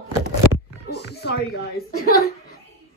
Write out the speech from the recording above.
Oh, sorry, guys.